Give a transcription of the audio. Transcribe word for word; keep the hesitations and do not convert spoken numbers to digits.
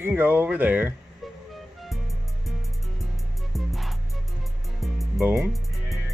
Can go over there. Boom.